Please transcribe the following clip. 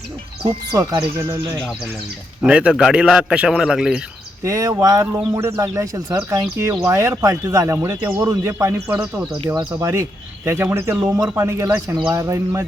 खूप सहकार्य केलेलं आहे. नाही तर गाडीला कशामुळे लागली? ते वायर लोममुळेच लागले असेल सर, कारण की वायर फाल्टी झाल्यामुळे ते वरून जे पाणी पडत होतं देवाचं बारीक, त्याच्यामुळे ते लोमवर पाणी गेलं असेल वायर लाईनमध्ये.